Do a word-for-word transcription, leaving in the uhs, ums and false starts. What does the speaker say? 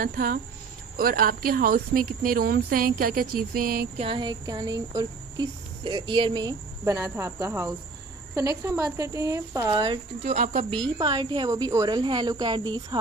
था और आपके हाउस में कितने रूम्स हैं, क्या क्या चीज़ें हैं, क्या है, क्या नहीं और किस ईयर में बना था आपका house. So next हम बात करते हैं पार्ट जो आपका बी पार्ट है, वो भी ओरल है। Look at this.